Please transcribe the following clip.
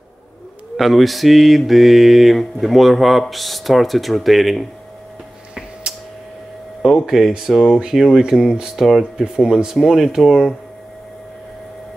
And we see the motor hub started rotating. Okay, so here we can start performance monitor.